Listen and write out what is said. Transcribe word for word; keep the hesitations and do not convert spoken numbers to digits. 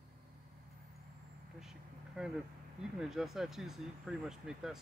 I guess you can kind of, you can adjust that too, so you can pretty much make that.